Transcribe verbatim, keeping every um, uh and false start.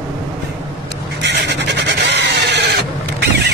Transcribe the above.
(no speech)